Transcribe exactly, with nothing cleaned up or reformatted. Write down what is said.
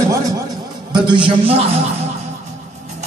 بده يجمعها.